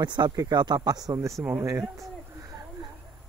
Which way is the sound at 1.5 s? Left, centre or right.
Right.